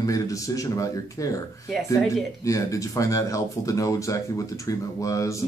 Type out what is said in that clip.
Made a decision about your care. Yes, I did. Yeah, did you find that helpful to know exactly what the treatment was?